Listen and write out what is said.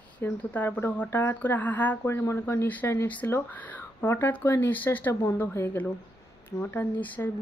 কিন্তু তারপরে হঠাৎ করে হা হা করে মনে করে নিঃশ্বাস নিচ্ছিল, হঠাৎ করে নিঃশ্বাসটা বন্ধ হয়ে গেল। হঠাৎ নিঃশ্বাস।